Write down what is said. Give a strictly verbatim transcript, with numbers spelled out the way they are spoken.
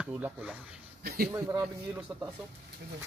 Tulak ko lang. Hindi, may maraming yelo sa taas, oh.